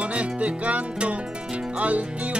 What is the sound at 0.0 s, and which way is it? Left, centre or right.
Music, right.